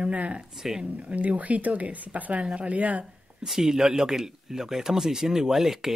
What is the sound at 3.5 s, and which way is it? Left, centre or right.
Speech, centre.